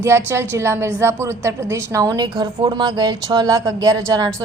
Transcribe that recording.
વિંધ્યાચલ, જિલ્લા મિર્ઝાપુર, ઉત્તર પ્રદેશ નાઓને ઘરફોડમાં ગયેલ 6,11,800.